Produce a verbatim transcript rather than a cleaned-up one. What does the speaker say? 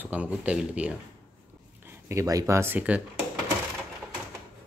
පහසුකමකුත් ඇවිල්ලා තියෙනවා. මේකේ බයිපාස් එක.